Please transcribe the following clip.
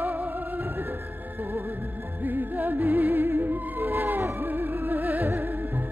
Olvida mi.